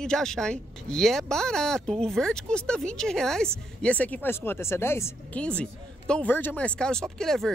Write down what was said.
De achar, hein? E é barato. O verde custa R$ 20. E esse aqui faz quanto? Esse é 10? 15? Então o verde é mais caro só porque ele é verde.